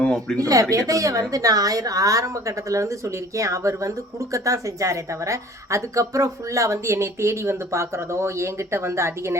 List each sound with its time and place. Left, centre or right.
0.0 s speech: centre
0.3 s a woman's voice: right
1.3 s a woman's voice: right